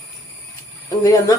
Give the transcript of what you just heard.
ഇങ്ങനെയൊന്ന്.